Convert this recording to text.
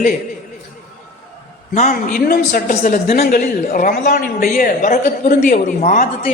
நாம் இன்னும் சற்று சில தினங்களில் ரமலானினுடைய பரக்கத் பொருந்திய ஒரு மாதத்தை